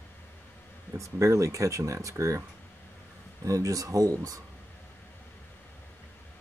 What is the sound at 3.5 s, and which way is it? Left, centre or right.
Speech, right.